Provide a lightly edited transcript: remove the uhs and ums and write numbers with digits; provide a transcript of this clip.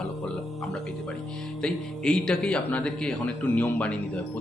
ভালো ফল আমরা পেতে পারি। তাই এইটাকেই আপনাদেরকে এখন একটু নিয়ম বানিয়ে নিতে হবে।